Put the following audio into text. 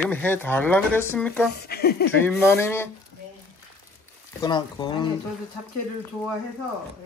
지금 해달라 그랬습니까? 주인마님이? 네. 그거는 아니요, 저도 잡채를 좋아해서.